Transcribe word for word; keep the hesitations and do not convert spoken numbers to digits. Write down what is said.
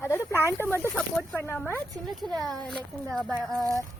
அதாவது பிளான்ட்டை மட்டும் சப்போர்ட் பண்ணாமல் சின்ன சின்ன லைக் இந்த ப- அஹ்.